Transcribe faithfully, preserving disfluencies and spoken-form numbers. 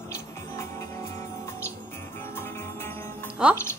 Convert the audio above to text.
어?